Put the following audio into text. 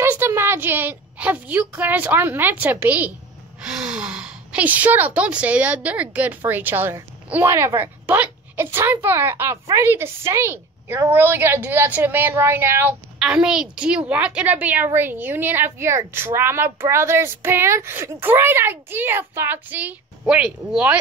Just imagine if you guys aren't meant to be. Hey, shut up. Don't say that. They're good for each other. Whatever. But it's time for Freddy to sing. You're really gonna do that to the man right now? I mean, do you want there to be a reunion of your Drama Brothers band? Great idea, Foxy! Wait, what?